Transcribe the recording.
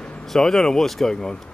So I don't know what's going on.